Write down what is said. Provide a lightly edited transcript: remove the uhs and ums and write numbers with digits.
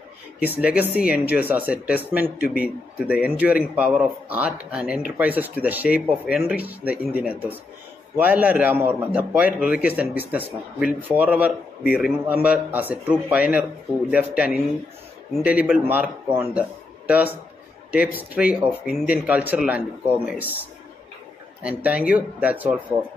His legacy endures as a testament to the enduring power of art and enterprises to the shape of enrich the Indian ethos. Vayalar Ramavarma, the poet, lyricist and businessman, will forever be remembered as a true pioneer who left an indelible mark on the tapestry of Indian culture and commerce. And thank you. That's all for.